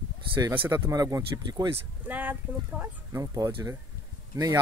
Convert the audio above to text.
Sei, mas você tá tomando algum tipo de coisa? Nada, que não pode. Não pode, né? Nem